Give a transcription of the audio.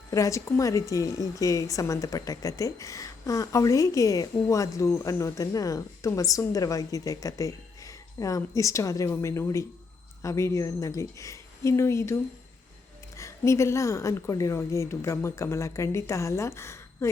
ರಾಜಕುಮಾರಿಗೆ ಸಂಬಂಧಪಟ್ಟ ಕತೆ. ಅವಳು ಹೇಗೆ ಹೂವಾದ್ಲು ಅನ್ನೋದನ್ನು ತುಂಬ ಸುಂದರವಾಗಿದೆ ಕತೆ. ಇಷ್ಟ ಆದರೆ ಒಮ್ಮೆ ನೋಡಿ ಆ ವಿಡಿಯೋನಲ್ಲಿ. ಇನ್ನು ಇದು ನೀವೆಲ್ಲ ಅಂದ್ಕೊಂಡಿರೋ ಹಾಗೆ ಇದು ಬ್ರಹ್ಮಕಮಲ ಖಂಡಿತ ಅಲ್ಲ.